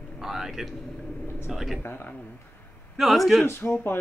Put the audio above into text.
I like it. I like it. That, I don't know. No, that's good. I just hope I